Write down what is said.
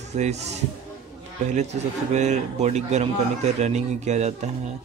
पहले तो सबसे पहले बॉडी गर्म करने का रनिंग ही किया जाता है।